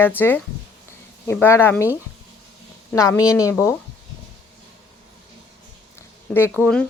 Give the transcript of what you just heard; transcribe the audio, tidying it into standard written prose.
গেছে, এবার আমি নামিয়ে নেব। দেখুন।